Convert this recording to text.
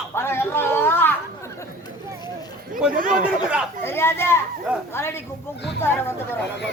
வர எல்லாம். இப்போது எங்க வந்திருக்கிறார்? தெரியாத கரடி குப்பம் கூத்தாட வந்துக்கிறோம்.